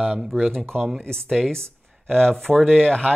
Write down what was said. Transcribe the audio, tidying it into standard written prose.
Realty Income stays. For the